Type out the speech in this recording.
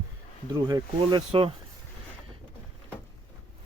Друге колесо.